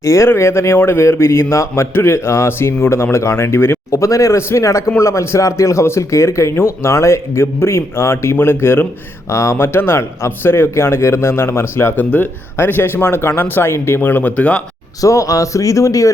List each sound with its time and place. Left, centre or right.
0.0 s a man's voice: left; by 14.6 s centre
15.0 s speech: left